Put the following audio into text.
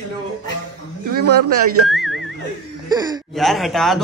तू भी मारने आ गया यार, हटा दो।